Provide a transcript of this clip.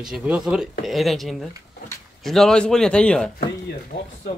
Bu yoqqa bir haydangchi endi. Junlar oyisi qo'yilgan, tayyor. Tayyor. Boqsa.